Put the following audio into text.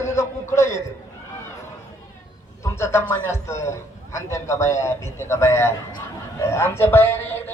कुकडं येत. तुमचं दम्माने असतं, हानतेन का बाया, भीते का बाया. आमच्या बायाने एकदा.